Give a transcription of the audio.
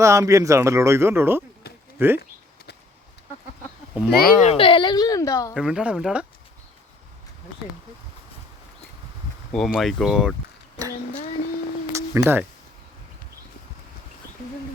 Ambience ആണല്ലോടോ ഇത് കണ്ടോടോ ഇത്. അമ്മാ. ഇലകളുണ്ടോ? മിണ്ടാടാ മിണ്ടാടാ. ഓ my God. മിണ്ടായ്.